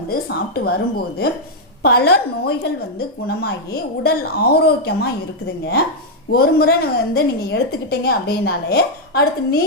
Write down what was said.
சாப்பிட்டு வரும்போது பல நோய்கள் வந்து குணமாகி உடல் ஆரோக்கியமாக இருக்குதுங்க. ஒரு முறை வந்து நீங்கள் எடுத்துக்கிட்டீங்க அப்படின்னாலே அடுத்து.